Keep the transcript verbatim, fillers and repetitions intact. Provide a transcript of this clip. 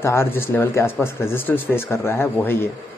जिस लेवल के आसपास रेजिस्टेंस फेस कर रहा है वो है ये।